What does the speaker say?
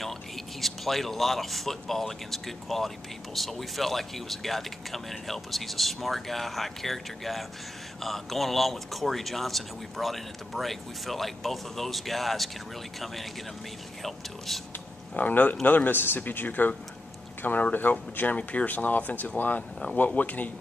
He's played a lot of football against good quality people, so we felt like he was a guy that could come in and help us. He's a smart guy, high character guy. Going along with Corey Johnson, who we brought in at the break, we felt like both of those guys can really come in and get immediate help to us. Another Mississippi JUCO coming over to help with Jeremy Pierce on the offensive line. What can he